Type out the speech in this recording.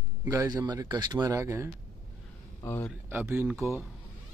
Guys हमारे customer आ गए हैं और अभी इनको।